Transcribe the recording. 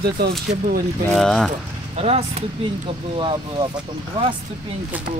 Это вообще было не пойми что. Раз ступенька была, потом два ступенька была.